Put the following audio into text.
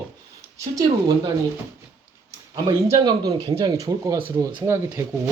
실제로 원단이 아마 인장 강도는 굉장히 좋을 것 같으로 생각이 되고.